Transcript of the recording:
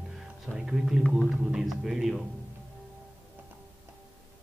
So I quickly go through this video.